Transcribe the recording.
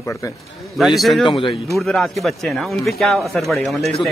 पड़ते हैं, तो ये स्ट्रेंथ कम हो जाएगी। दूर दराज के बच्चे हैं ना, उन पे क्या असर पड़ेगा? मतलब?